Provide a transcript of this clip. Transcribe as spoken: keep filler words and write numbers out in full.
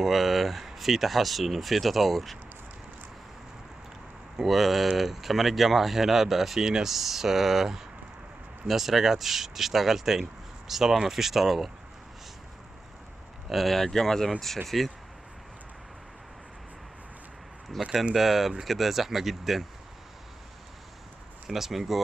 وفي تحسن وفي تطور. وكمان الجامعة هنا بقى في ناس آه، ناس راجعة تش- تشتغل تاني، بس طبعا مفيش طلبة. آه، يعني الجامعة زي ما أنتم شايفين، المكان ده قبل كده زحمة جدا، في ناس من جوه.